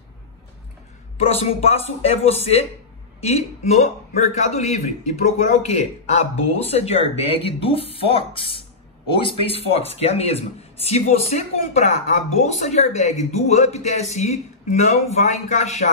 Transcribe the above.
Próximo passo é você ir no Mercado Livre e procurar o quê? A bolsa de airbag do Fox ou Space Fox, que é a mesma. Se você comprar a bolsa de airbag do Up TSI, não vai encaixar.